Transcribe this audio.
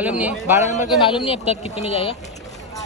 मालूम नहीं, 12 नंबर को मालूम नहीं अब तक कितने में जाएगा।